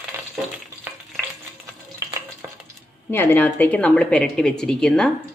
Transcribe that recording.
ഇനി അതിനകത്തേക്ക് നമ്മൾ പുരട്ടി വെച്ചിരിക്കുന്ന